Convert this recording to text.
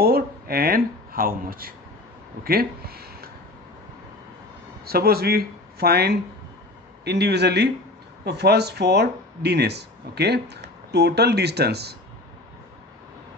And how much. Okay, suppose we find individually. So first for Dinesh, okay, total distance.